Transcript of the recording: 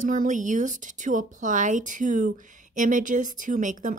Normally used to apply to images to make them